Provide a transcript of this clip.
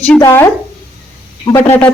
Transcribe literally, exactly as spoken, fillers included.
डाळ, बटाटा.